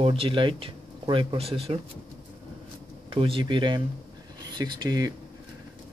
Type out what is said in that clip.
4G Lite, Core i processor, 2 GB RAM, 60.